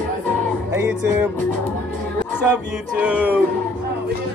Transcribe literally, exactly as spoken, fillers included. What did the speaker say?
Hey YouTube. What's up, YouTube?